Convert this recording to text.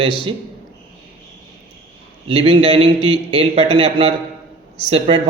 এসেছি। লিভিং ডাইনিংটি এল প্যাটার্নে আপনার সেপারেট।